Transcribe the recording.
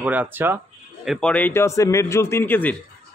করে। আচ্ছা, এরপরে এইটা হচ্ছে মেডজুল 3 কেজির।